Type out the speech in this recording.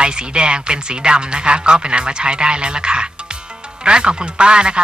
สีแดงเป็นสีดำนะคะ ก็เป็นอันว่าใช้ได้แล้วล่ะค่ะ ร้านของคุณป้านะคะ